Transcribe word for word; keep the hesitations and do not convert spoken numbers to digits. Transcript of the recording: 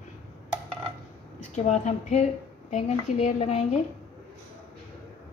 इसके बाद हम फिर बैंगन की लेयर लगाएंगे।